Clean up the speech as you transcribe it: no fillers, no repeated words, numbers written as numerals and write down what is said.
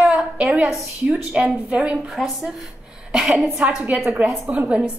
Area is huge and very impressive, and it's hard to get a grasp on when you